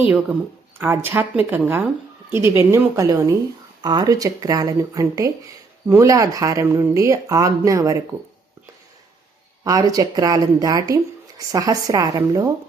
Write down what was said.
యోగము ఆధ్యాత్మికంగా ఇది వెన్నెముకలోని 6 చక్రాలను, అంటే మూలాధారం నుండి ఆజ్ఞ వరకు 6 చక్రాలను దాటి సహస్రారంలో